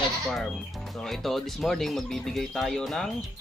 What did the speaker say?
Farm. So ito, this morning magbibigay tayo ng